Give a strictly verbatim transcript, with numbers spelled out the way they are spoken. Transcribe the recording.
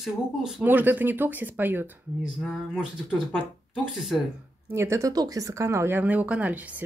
Его голос. Может, это не Токсис поет? Не знаю. Может, это кто-то под Токсиса? Нет, это Токсиса канал. Я на его канале сейчас сижу.